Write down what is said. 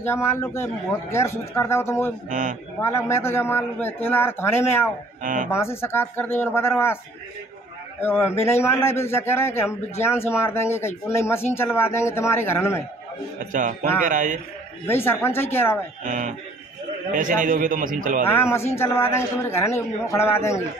जब मान लो कि बहुत गैर सूत कर दो तो वाला मैं तो जब मान लो तेनार थाने में आओ, वहाँ से शिकायत कर दी मैंने बदरवास, भी नहीं मान रहे, फिर कह रहे हैं कि हम जान से मार देंगे कहीं, नहीं मशीन चलवा देंगे तुम्हारे घर में। अच्छा, कौन कह रहा है ये? वही सरपंच ही कह रहा है। पैसे नहीं दोगे तो मशीन चलवा देंगे। हाँ, मशीन चलवा देंगे तुम्हारे घर नहीं खड़वा देंगे।